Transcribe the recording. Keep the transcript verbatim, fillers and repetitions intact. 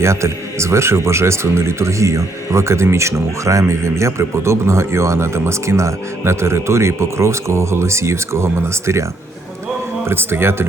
Предстоятель звершив божественну літургію в академічному храмі в ім'я преподобного Іоанна Дамаскіна на території Покровського Голосіївського монастиря. Предстоятель.